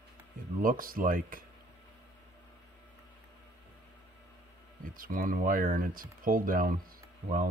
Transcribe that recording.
It looks like it's one wire and it's a pull down. Well,